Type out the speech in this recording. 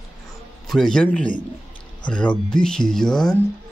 Presently, Rabi season.